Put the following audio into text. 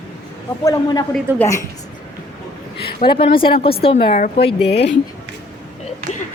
Upo lang muna ako dito, guys. Wala pa naman silang customer. Pwede.